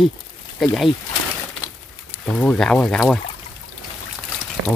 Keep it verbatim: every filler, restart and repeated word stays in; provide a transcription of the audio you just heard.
Cái vậy. Trời ơi, gạo rồi, gạo rồi.